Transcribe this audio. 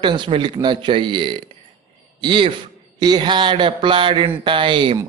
Tense में लिखना चाहिए। If he had applied in time.